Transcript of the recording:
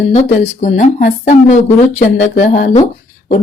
తెలుసుకుందాం. హస్తంలో గురు చంద్రగ్రహాలు.